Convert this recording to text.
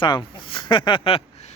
Sam.